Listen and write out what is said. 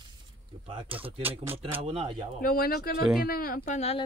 Lo que pasa es que esto tiene como tres abonadas ya, Lo bueno que no tienen panales.